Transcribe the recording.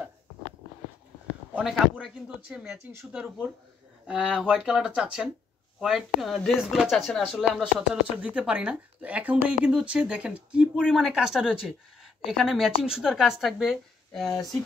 অনেক আপুরা কিন্তু হচ্ছে ম্যাচিং সুতার উপর হোয়াইট কালারটা চাচ্ছেন, হোয়াইট ড্রেসগুলো চাচ্ছেন, আসলে আমরা সচরাচর দিতে পারি না। তো এখন থেকে কিন্তু হচ্ছে দেখেন কি পরিমাণে কাজটা রয়েছে, এখানে ম্যাচিং সুতার কাজ থাকবে।